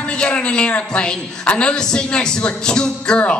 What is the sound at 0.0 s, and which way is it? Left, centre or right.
A woman's voice, centre.